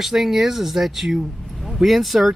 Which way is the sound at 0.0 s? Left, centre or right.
Centre.